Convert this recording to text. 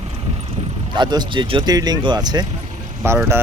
দ্বাদশ যে জ্যোতির্লিঙ্গ আছে, 12টা।